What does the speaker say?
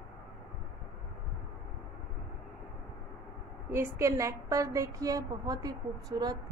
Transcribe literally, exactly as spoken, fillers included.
ये इसके नेक पर देखिए बहुत ही खूबसूरत।